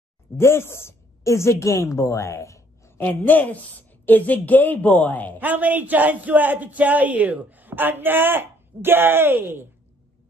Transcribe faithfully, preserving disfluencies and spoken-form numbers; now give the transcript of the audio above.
This is a Game Boy. And this is a gay boy. How many times do I have to tell you? I'm not gay!